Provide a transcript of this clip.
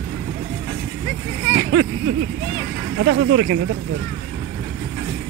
هتاخد دورك انت، هتاخد دورك.